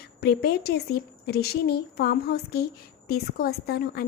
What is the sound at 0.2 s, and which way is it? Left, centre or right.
A woman's voice, left.